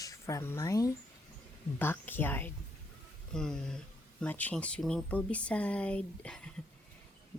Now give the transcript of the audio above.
From my backyard. Matching swimming pool beside.